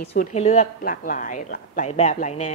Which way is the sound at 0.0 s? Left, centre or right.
Left.